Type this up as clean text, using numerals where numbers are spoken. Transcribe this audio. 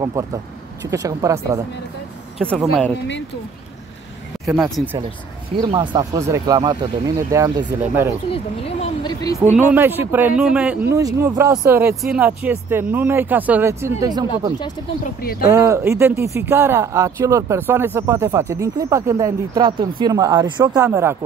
Comportă. Ci că și-a cumpărat strada. Ce să vă mai arăt? Momentul. Că n-ați înțeles. Firma asta a fost reclamată de mine de ani de zile, mereu. Înțeles, domnule, eu m-am referit Cu nume și prenume, nu vreau să rețin aceste nume ca să rețin, de exemplu, atunci așteptăm proprietarea. Identificarea acelor persoane se poate face. Din clipa când a intrat în firmă, are și o cameră acolo.